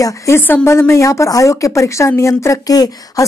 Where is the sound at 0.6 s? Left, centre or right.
Left.